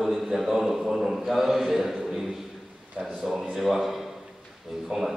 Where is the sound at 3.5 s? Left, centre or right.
Centre.